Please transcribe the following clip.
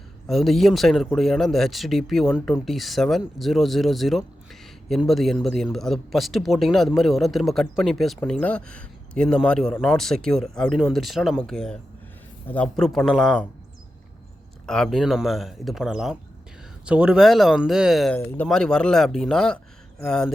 அது வந்து இஎம் சைனர் கூடியான அந்த HTTP 127.0.0.0 80 80 80. அது ஃபஸ்ட்டு போட்டிங்கன்னா அது மாதிரி வரும். திரும்ப கட் பண்ணி பேஸ்ட் பண்ணிங்கன்னா இந்த மாதிரி வரும். Not secure அப்படின்னு வந்துடுச்சுன்னா நமக்கு அதை அப்ரூவ் பண்ணலாம் அப்படின்னு நம்ம இது பண்ணலாம். ஸோ ஒரு வேளை வந்து இந்த மாதிரி வரல அப்படின்னா அந்த.